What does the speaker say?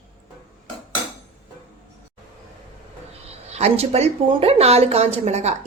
5 பல் பூண்டு, 4 காஞ்ச மிளகாய்.